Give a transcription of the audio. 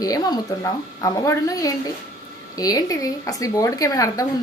ఏం అమ్ముతున్నావు? అమ్మబడును ఏంటి? ఏంటిది అసలు? ఈ బోర్డుకి ఏమైనా అర్థం ఉందా?